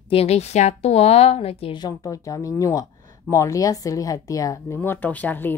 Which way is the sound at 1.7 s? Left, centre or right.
Left.